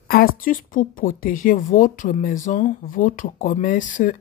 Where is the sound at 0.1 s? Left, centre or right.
Left.